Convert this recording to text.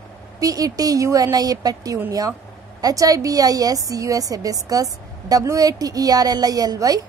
PETUNIA petunia, HIBISCUS hibiscus, WATERLILY।